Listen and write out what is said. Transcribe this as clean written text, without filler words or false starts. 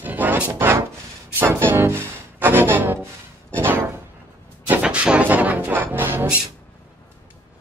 You guys about something other than, you know, different shows. I don't want to drop names.